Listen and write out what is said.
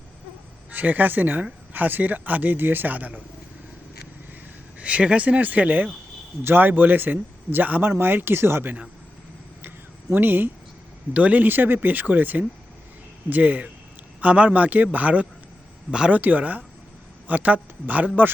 শেখ হাসিনার ফাঁসির আদেশ দিয়েছে আদালত। শেখ হাসিনার ছেলে জয় বলেছেন যে আমার মায়ের কিছু হবে না। উনি দলিল হিসাবে পেশ করেছেন যে আমার মাকে ভারতীয়রা অর্থাৎ ভারতবর্ষ।